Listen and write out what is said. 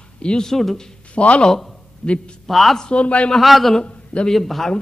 You should follow the path shown by Mahajana. The Bhagavad.